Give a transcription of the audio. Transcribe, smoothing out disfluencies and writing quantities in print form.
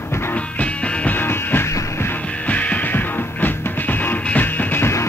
(no speech)